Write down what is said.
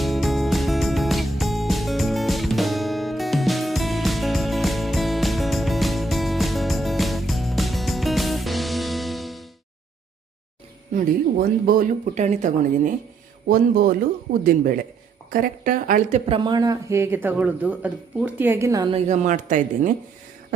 ನೋಡಿ, ಒಂದು ಬೌಲು ಪುಟಾಣಿ ತಗೊಂಡಿದ್ದೀನಿ, ಒಂದು ಬೌಲು ಉದ್ದಿನಬೇಳೆ. ಕರೆಕ್ಟ್ ಅಳತೆ ಪ್ರಮಾಣ ಹೇಗೆ ತಗೊಳ್ಳೋದು ಅದು ಪೂರ್ತಿಯಾಗಿ ನಾನು ಈಗ ಮಾಡ್ತಾಯಿದ್ದೀನಿ.